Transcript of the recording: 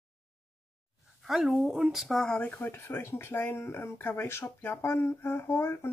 Hallo, und zwar habe ich heute für euch einen kleinen Kawaii Shop Japan Haul. Und